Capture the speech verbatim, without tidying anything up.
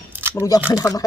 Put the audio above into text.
ไม่รู้จะมาทำอะไร